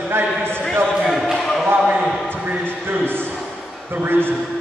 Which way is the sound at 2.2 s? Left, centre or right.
Right.